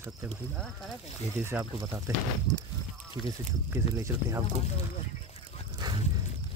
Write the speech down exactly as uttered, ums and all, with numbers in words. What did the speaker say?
सत्यम सिंह धीरे से आपको बताते हैं, धीरे से चुपके से ले चलते हैं आपको।